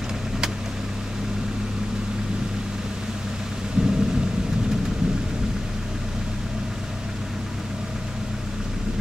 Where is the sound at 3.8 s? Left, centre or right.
Centre.